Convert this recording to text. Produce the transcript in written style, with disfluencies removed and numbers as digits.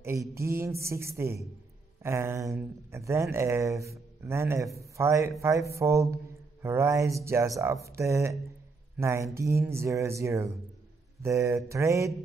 1860, and then a fivefold rise just after 1900. The trade.